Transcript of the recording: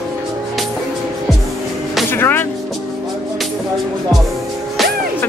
Mr. Duran? $1.